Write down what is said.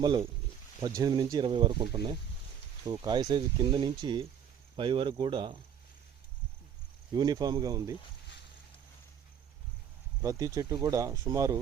కొమ్మలు 18 నుంచి 20 వరకు ఉంటున్నాయి. సో కాయ సైజు కింద నుంచి పై వరకు కూడా యూనిఫామ్గా ఉంది. ప్రతి చెట్టు కూడా సుమారు.